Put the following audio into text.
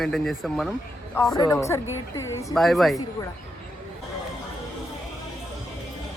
Maintain చేస్తాం మనం. Already ఒకసారి gate bye bye. కూడా.